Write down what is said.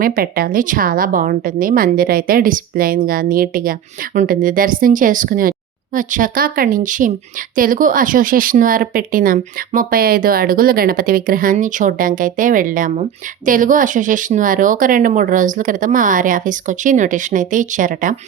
పెట్టాలి. చాలా బాగుంటుంది. మందిర్ అయితే డిసిప్లైన్గా నీట్గా ఉంటుంది. దర్శనం చేసుకుని వచ్చాక అక్కడి నుంచి తెలుగు అసోసియేషన్ వారు పెట్టిన 35 అడుగుల గణపతి విగ్రహాన్ని చూడడానికి అయితే వెళ్ళాము. తెలుగు అసోసియేషన్ వారు ఒక 2-3 రోజుల క్రితం మా వారి ఆఫీస్కి వచ్చి ఇన్విటేషన్ అయితే ఇచ్చారట.